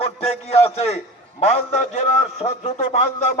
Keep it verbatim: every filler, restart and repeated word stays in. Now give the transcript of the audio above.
করতে এগিয়ে আসে। মালদা জেলার শুধু মালদা।